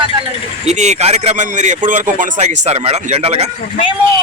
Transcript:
ఇది కార్యక్రమం మీరు ఎప్పటి వరకు కొనసాగిస్తారు మేడం జనరల్ గా? మేము.